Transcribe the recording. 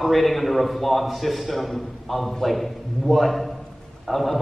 Operating under a flawed system of like what, of